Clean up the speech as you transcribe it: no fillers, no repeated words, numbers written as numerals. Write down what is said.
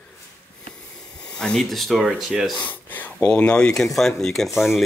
I need the storage, yes. Well, now you can finally.